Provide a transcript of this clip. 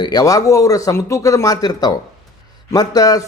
ಯಾವಾಗೂ ಅವರ ಸಮತೂಕದ ಮಾತಿರ್ತಾವೆ. ಮತ್ತು.